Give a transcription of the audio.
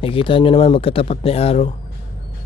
Nakikita nyo naman magkatapat na araw.